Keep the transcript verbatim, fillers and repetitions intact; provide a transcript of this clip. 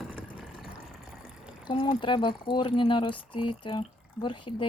Кому треба корні наростити в орхідеї.